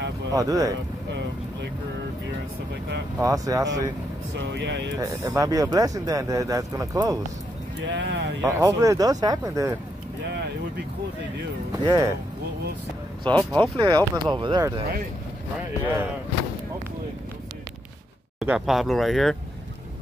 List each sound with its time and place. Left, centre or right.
0.3 s speech: centre
3.2 s speech: centre
4.4 s speech: right
4.9 s speech: centre
7.8 s speech: right
8.4 s speech: centre
11.7 s speech: centre
13.3 s speech: centre
13.7 s speech: centre
18.4 s speech: centre